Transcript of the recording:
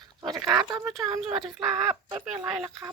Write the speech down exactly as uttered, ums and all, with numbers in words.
สวัสดีครับท่านผู้ชมสวัสดีครับไม่เป็นไรละครับ